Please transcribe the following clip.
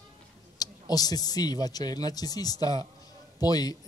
ossessiva, cioè il narcisista poi